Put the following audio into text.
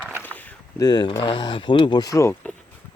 네, 와, 보면 볼수록.